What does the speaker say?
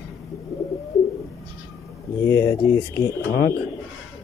ये है जी इसकी आँख।